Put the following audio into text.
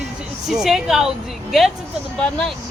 She check out, get the banana.